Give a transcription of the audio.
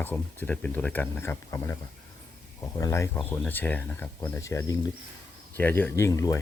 คมจะได้เป็นตัวรายกันนะครับเข้ามาแล้วก็ ขอคนละไลค์ขอคนละแชร์นะครับคนละแชร์ยิ่ง แชร์เยอะยิ่งรวย